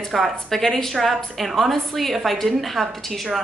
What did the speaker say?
It's got spaghetti straps, and honestly, if I didn't have the t-shirt on,